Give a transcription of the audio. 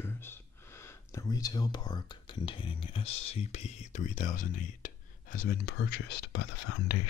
The retail park containing SCP-3008 has been purchased by the Foundation.